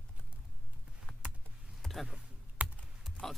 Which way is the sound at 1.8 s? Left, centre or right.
Centre.